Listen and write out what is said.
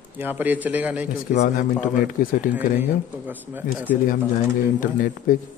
यहाँ पर ये चलेगा नहीं क्योंकि इसमें इसके बाद हम पावर इंटरनेट की सेटिंग है नहीं। करेंगे। आपको बस मैं ऐसा ही इसके लिए हम बता रहा हूँ जाएंगे डेमो। इंटरनेट पे।